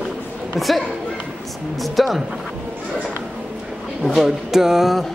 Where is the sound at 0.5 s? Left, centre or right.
Centre.